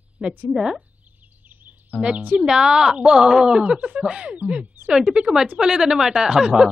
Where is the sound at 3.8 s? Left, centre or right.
Right.